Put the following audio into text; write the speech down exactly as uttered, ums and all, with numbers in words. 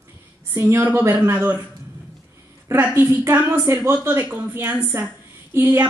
Señor gobernador, ratificamos el voto de confianza y le